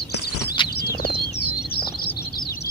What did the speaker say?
(no speech)